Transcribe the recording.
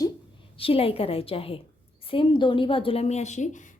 शिलाई करायची आहे. सेम दोन्ही बाजूला मी अशी.